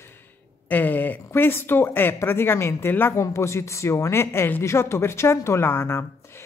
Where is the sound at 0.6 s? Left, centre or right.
Left.